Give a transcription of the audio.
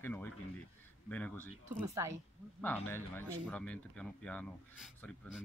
Noi, quindi bene così. Tu come stai? Ma meglio, meglio, sicuramente piano piano sto riprendendo.